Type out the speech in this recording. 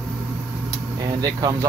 And it comes